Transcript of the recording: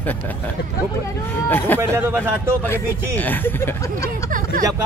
Gue pengen lihat satu pakai pici. Hijab.